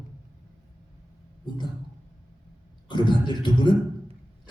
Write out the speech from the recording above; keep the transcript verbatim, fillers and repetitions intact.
운다고. 그리고 반대로 누구는?